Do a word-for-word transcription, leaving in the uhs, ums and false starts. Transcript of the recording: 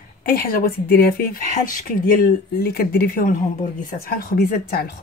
اي حاجة بغيتي ديريها فيه، بحال الشكل ديال اللي كديري فيهم الهمبرغيسات، بحال الخبيزات تاع الخبز.